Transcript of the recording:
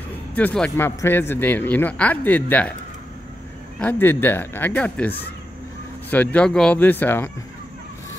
Just like my president, you know, I did that. I did that. I got this. So I dug all this out.